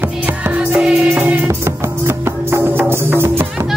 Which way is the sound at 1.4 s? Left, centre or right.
Right.